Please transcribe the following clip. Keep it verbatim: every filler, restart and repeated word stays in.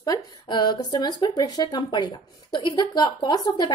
पर कस्टमर्स पर प्रेशर कम पड़ेगा। तो if the cost of the